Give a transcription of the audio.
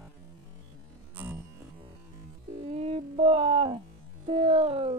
E bateu.